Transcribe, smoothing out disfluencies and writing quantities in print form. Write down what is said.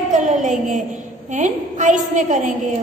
Colour लेंगे and ice में करेंगे।